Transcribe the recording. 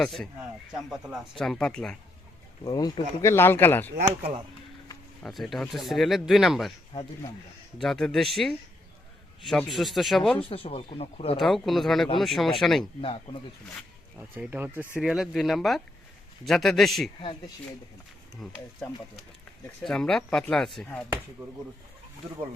আছে। হ্যাঁ, চামপাতলা আছে। চাম পাতলা এবং টুকটুকে লাল কালার। লাল কালার। আচ্ছা, এটা হচ্ছে সিরিয়ালের 2 নাম্বার। হ্যাঁ, 2 নাম্বার। যাতে দেশি, সব সুস্থ সবল। সুস্থ সবল, কোনো খুরা কোথাও কোনো ধরনের কোনো সমস্যা নেই। না, কোনো কিছু নেই। আচ্ছা, এটা হচ্ছে সিরিয়ালের 2 নাম্বার, যাতে দেশি। হ্যাঁ, দেশি। এই দেখেন, এই চামপাতলা দেখছেন? চামড়া পাতলা আছে। হ্যাঁ, দেশি গরু, গরু দুর্বল।